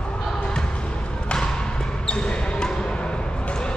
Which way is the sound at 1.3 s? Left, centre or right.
Centre.